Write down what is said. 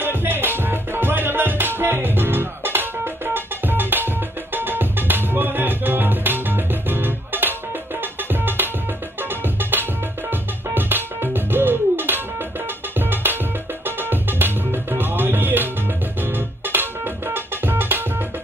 To K. Write a letter to K. Go ahead, girl. Woo. Oh, yeah.